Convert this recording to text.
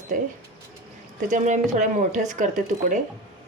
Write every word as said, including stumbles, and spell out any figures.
ते त्याच्यामुळे मी थोडे मोठेच करते तुकडे.